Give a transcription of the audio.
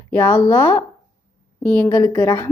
யா அல்லாஹ், நீ எங்களுக்கு.